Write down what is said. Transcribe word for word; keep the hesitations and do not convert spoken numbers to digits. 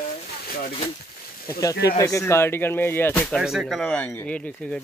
Cardigan. अच्छा, अस्सी रुपये के कार्डिगन में ये ऐसे कलर ऐसे कलर आएंगे। ये देखिएगा।